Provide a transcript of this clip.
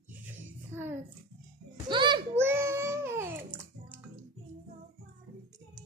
وين؟